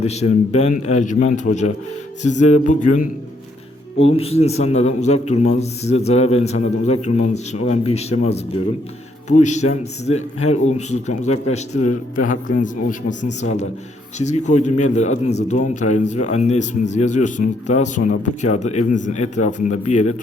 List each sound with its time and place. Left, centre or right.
0.0 s a man's voice: left
4.2 s a man's voice: left